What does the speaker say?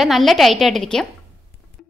നല്ല ടൈറ്റായിട്ടിരിക്കും.